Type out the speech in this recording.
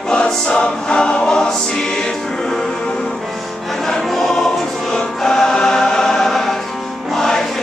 But somehow I'll see it through, and I won't look back. I can.